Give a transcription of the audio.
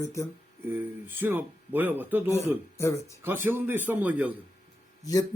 Sinop Boyabat'ta doğdun. Evet. Kaç yılında İstanbul'a geldin?